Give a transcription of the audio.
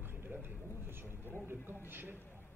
Prix de la Pérouse sur l'hippodrome de Pornichet.